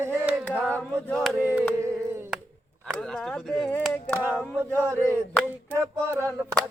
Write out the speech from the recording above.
ঘাম ঝরে, সোনা দেহে ঘাম ঝরে, দুঃখে পরাণ।